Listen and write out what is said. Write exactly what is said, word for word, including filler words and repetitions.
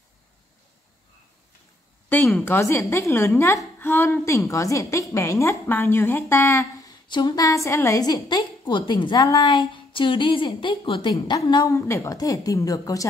Tỉnh có diện tích lớn nhất hơn tỉnh có diện tích bé nhất bao nhiêu hecta? Chúng ta sẽ lấy diện tích của tỉnh Gia Lai trừ đi diện tích của tỉnh Đắk Nông để có thể tìm được câu trả.